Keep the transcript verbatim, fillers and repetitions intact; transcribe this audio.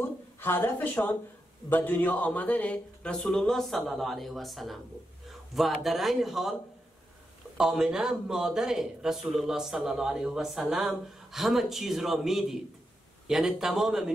هدفشان به دنیا آمدن رسول الله صلی الله علیه و سلم بود و در عین حال آمنه مادر رسول الله صلی الله علیه و سلم همه چیز را می‌دید، یعنی تمام.